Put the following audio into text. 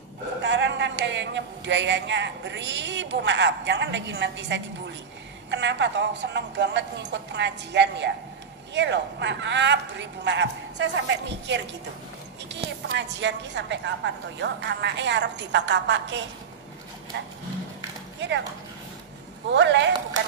Sekarang kan kayaknya budayanya beribu maaf, jangan lagi nanti saya dibully. Kenapa toh seneng banget ngikut pengajian ya? Iya loh, maaf, beribu maaf. Saya sampai mikir gitu. Iki pengajian ki sampai kapan toh yo? Anaknya harap dipak-kapake. Iya dong. Boleh, bukan.